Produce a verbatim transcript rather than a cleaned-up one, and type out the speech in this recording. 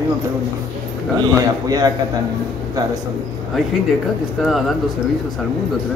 Mismo Perú, ¿no? y Claro, hay- apoyar acá también, claro, eso. Hay gente acá que está dando servicios al mundo a través